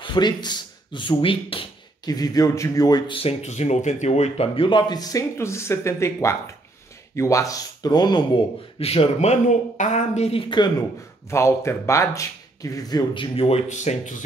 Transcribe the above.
Fritz Zwicky, que viveu de 1898 a 1974, e o astrônomo germano-americano Walter Baade, que viveu de 1800.